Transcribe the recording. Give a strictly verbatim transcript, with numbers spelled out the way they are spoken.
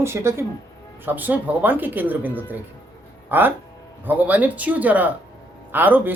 সেটাকে সবসময় ভগবানকে কেন্দ্রবিন্দুতে রেখে, আর ভগবানের চেয়েও যারা আরও বেশি।